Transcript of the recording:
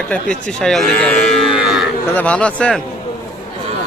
একটা পিচ্ছি সাইয়াল দেখে। দাদা ভালো আছেন?